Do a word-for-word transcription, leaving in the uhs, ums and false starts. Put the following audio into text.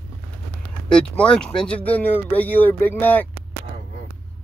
It's more expensive than the regular Big Mac. I don't know.